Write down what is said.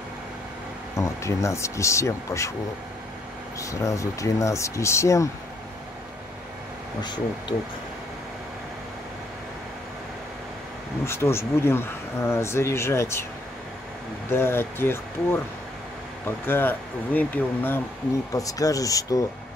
О, 13,7 пошло. Сразу 13,7. Пошел ток. Ну что ж, будем заряжать до тех пор, пока вымпел нам не подскажет, что